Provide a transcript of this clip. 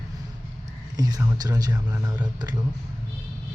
ఈ సంవత్సరం శ్యామల నవరాత్రులు.